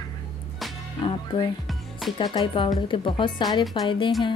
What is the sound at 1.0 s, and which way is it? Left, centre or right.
Speech, centre.